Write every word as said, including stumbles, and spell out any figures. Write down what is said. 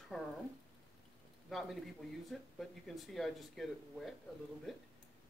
Term. Not many people use it, but you can see I just get it wet a little bit.